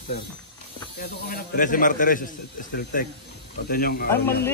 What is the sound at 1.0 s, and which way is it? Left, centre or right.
A man's voice, left.